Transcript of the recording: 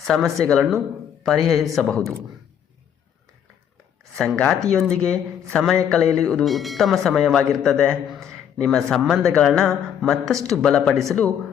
ಸಮಸ್ಯೆಗಳನ್ನು ಪರಿಹರಿಸಬಹುದು. ಸಂಗಾತಿಯೊಂದಿಗೆ ಸಮಯ ಕಳೆಯಲು ಇದು ಉತ್ತಮ ಸಮಯವಾಗಿರ್ತದೆ. ನಿಮ್ಮ ಸಂಬಂಧಗಳನ್ನು ಮತ್ತಷ್ಟು ಬಲಪಡಿಸಲು.